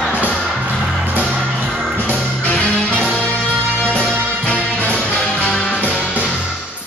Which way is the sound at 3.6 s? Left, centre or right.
Left.